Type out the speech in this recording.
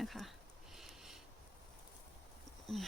นะคะ